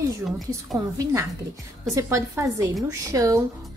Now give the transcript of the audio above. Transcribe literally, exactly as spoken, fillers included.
Juntos com vinagre. Você pode fazer no chão.